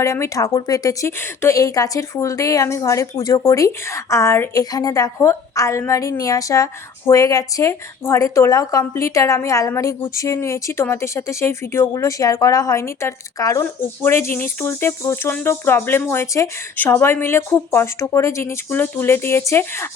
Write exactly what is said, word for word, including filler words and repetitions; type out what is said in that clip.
আমি ঠাকুর পেতেছি, তো এই গাছের ফুল দিয়েই আমি ঘরে পুজো করি। আর এখানে দেখো আলমারি নিয়ে আসা হয়ে গেছে, ঘরে তোলাও কমপ্লিট। আর আমি আলমারি গুছিয়ে নিয়েছি, তোমাদের সাথে সেই ভিডিওগুলো শেয়ার করা হয়নি, তার কারণ উপরে জিনিস তুলতে প্রচণ্ড প্রবলেম হয়েছে, সবাই মিলে খুব কষ্ট করে জিনিসগুলো তুলে দিয়েছে।